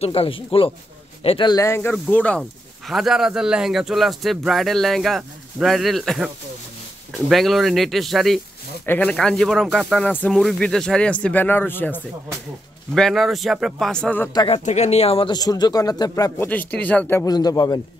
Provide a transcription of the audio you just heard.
নতুন কালেকশন খুলো। এটা লেহেঙ্গার গোডাউন, হাজার হাজার লেহেঙ্গা চলে আসছে, ব্রাইডাল লেহেঙ্গা, ব্রাইডাল ব্যাঙ্গালোরের নেটের শাড়ি, এখানে কাঞ্জিবরম কাতান আছে, মুরব্বীদের শাড়ি আছে, বেনারসি আছে। বেনারসি আপনি 5000 টাকা থেকে নিয়ে আমাদের সূর্যকন্যাতে প্রায় 25-30 হাজার টাকা পর্যন্ত পাবেন।